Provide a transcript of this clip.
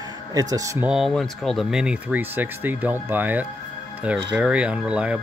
It's a small one. It's called a Mini 360. Don't buy it. They're very unreliable.